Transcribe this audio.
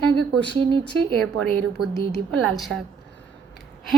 আগে কষিয়ে নিচ্ছি, এরপরে এর উপর দিয়ে দিব লাল শাক।